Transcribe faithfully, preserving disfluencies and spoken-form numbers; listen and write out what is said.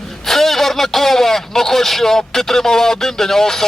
Це і Варнакова, ну хоч е, підтримала один день, але все.